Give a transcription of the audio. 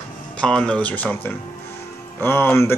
Pawn those or something. The